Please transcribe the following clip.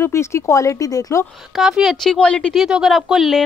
Rupees की quality देख लो, काफ़ी अच्छी क्वालिटी थी। तो अगर आपको लेना